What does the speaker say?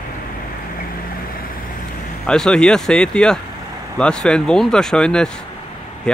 Also hier seht ihr, was für ein wunderschönes